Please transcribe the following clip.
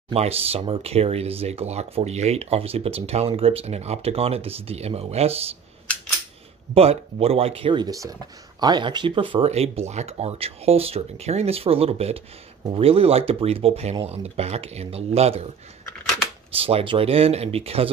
My summer carry. This is a Glock 48. Obviously put some Talon grips and an optic on it. This is the MOS. But what do I carry this in? I actually prefer a BlackArch holster. Been carrying this for a little bit. Really like the breathable panel on the back and the leather. Slides right in, and because